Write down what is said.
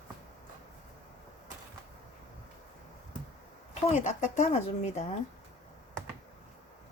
통에 딱딱 담아줍니다.